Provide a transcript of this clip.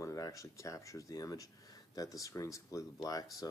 When it actually captures the image, that the screen's completely black. So.